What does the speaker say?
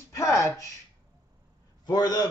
Patch for the